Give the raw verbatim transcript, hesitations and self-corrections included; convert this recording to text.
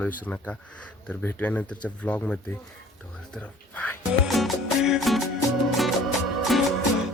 विसरू नका. तर भेटूया नंतरच्या व्लॉगमध्ये. तर तर बाय.